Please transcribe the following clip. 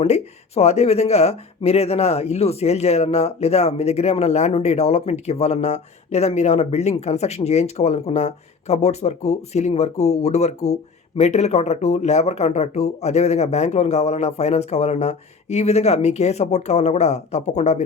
So అదేవిధంగా మీరు ఏదైనా ఇల్లు సేల్ చేయాలన్నా, లేదా మీ దగ్గర ఏమైనా ల్యాండ్ ఉండి డెవలప్మెంట్కి ఇవ్వాలన్నా, లేదా మీరు ఏమైనా building construction చేయించుకోవాలనుకున్నా, cupboards work, ceiling work, wood work, material contract, labour contract, అదేవిధంగా బ్యాంక్ లోన్ కావాలన్నా, ఫైనాన్స్ కావాలన్నా, ఈ విధంగా మీకు ఏ సపోర్ట్ కావాలన్నా కూడా తప్పకుండా మీరు.